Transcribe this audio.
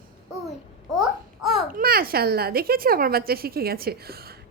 We ও ও। মাশাল্লাহ, দেখেছো আমার বাচ্চা শিখে গেছে।